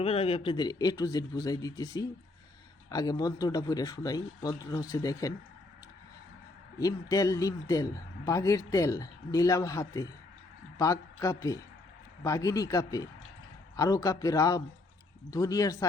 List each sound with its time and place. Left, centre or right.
0.0 s a man's voice: left
6.7 s a man's voice: centre